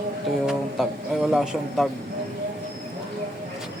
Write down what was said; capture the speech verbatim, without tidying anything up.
Ito yung tag. Ay, wala siyang tag.